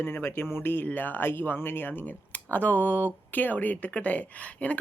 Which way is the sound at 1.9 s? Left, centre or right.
Left.